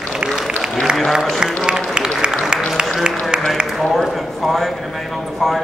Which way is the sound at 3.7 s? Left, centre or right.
Centre.